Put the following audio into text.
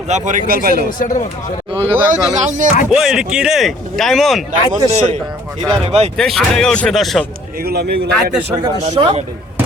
জাফর ইকবাল পাইলো। ওই এটা কি রে, ডায়মন্ড? 2300 টাকা উঠছে দর্শক। এগুলো আমি এগুলো।